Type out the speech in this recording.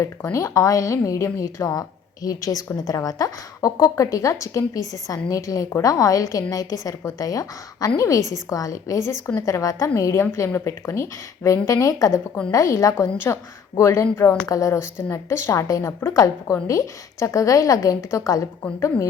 పెట్టుకొని ఆయిల్ని medium హీట్లో heat చేసుకున్న తర్వాత ఒక్కొక్కటిగా చికెన్ పీసెస్ అన్నిటిని కూడా ఆయిల్కి ఎన్నైతే సరిపోతాయో అన్నీ వేసేసుకోవాలి. వేసేసుకున్న తర్వాత మీడియం ఫ్లేమ్లో పెట్టుకొని వెంటనే కదపకుండా ఇలా కొంచెం golden brown colour వస్తున్నట్టు స్టార్ట్ అయినప్పుడు కలుపుకోండి. చక్కగా ఇలా గెంటితో కలుపుకుంటూ.